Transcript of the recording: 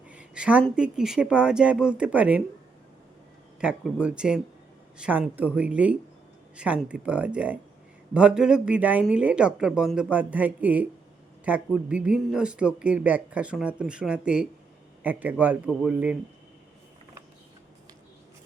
শান্তি কিসে পাওয়া যায় বলতে পারেন? ঠাকুর বলছেন, শান্ত হইলেই শান্তি পাওয়া যায়। ভদ্রলোক বিদায় নিলে ডক্টর বন্দ্যোপাধ্যায়কে ঠাকুর বিভিন্ন শ্লোকের ব্যাখ্যা শোনাতে শোনাতে একটা গল্প বললেন।